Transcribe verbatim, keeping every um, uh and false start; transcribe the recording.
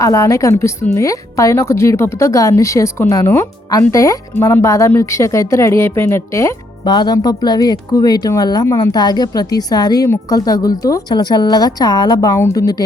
అలానే కనిపిస్తుంది. పైన ఒక జీడిపప్పుతో గార్నిష్ చేసుకున్నాను. అంతే, మనం బాదాం మిల్క్ షేక్ అయితే రెడీ అయిపోయినట్టే. బాదం పప్పులు అవి ఎక్కువ వేయటం వల్ల మనం తాగే ప్రతిసారి ముక్కలు తగులుతూ చల్ల చల్లగా చాలా బాగుంటుంది.